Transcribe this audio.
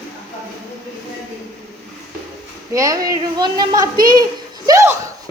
വീഴുപൊന്നെ മതി.